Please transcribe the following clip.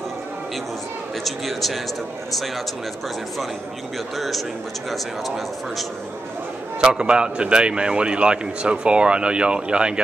Equals that you get a chance to the same opportunity as the person in front of you. You can be a third string, but you got the same opportunity as a first string. Talk about today, man. What are you liking so far? I know y'all ain't got.